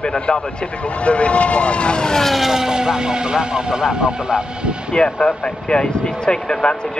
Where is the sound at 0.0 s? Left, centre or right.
Left.